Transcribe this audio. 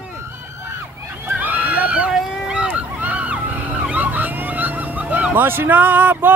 ماشینا.